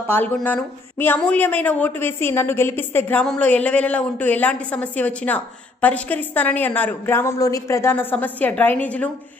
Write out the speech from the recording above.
పాల్గొన్నాను. మీ అమూల్యమైన ఓటు వేసి నన్ను గెలిపిస్తే గ్రామంలో ఎల్లవేళలా ఉంటూ ఎలాంటి సమస్య వచ్చినా పరిష్కరిస్తానని అన్నారు. గ్రామంలోని ప్రధాన సమస్య డ్రైనేజీలు.